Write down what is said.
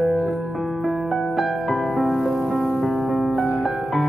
(no speech)